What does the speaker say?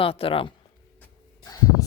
Сенатора.